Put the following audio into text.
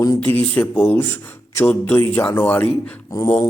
29শে পৌষ, 14ই জানুয়ারি।